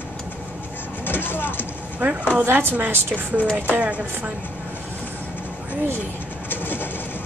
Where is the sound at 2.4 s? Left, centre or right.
Right.